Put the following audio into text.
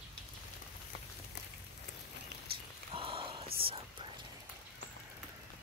Oh, it's so pretty.